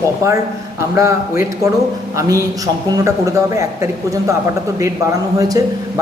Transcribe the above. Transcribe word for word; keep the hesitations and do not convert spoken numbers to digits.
Proper আমরা wait করো, আমি সম্পূর্ণটা করে দেওয়া হবে। এক তারিখ পর্যন্ত আপাতত ডেট বাড়ানো হয়েছে।